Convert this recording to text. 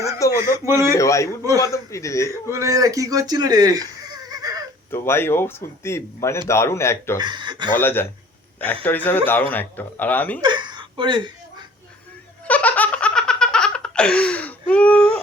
উদ্যম মতো পিটবে ভাই, উদ্যম মতো পিটবে। বলে এরা কি করছিল রে? তো ভাই ও সত্যি মানে দারুণ অ্যাক্টর বলা যায়, অ্যাক্টর হিসাবে দারুণ অ্যাক্টর। আর আমি ওরে।